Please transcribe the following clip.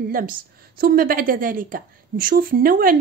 اللمس. ثم بعد ذلك نشوف نوع.